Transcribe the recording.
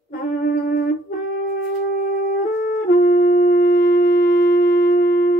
(no speech)